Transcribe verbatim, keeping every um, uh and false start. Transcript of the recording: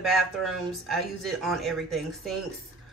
Bathrooms. I use it on everything. Sinks,